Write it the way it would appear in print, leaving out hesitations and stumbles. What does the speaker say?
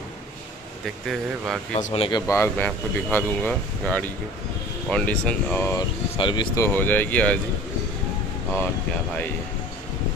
देखते हैं बाकी पास होने के बाद मैं आपको दिखा दूंगा गाड़ी की कंडीशन, और सर्विस तो हो जाएगी आज ही। और क्या भाई।